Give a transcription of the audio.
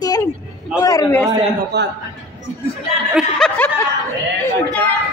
Luar biasa. Yang keempat.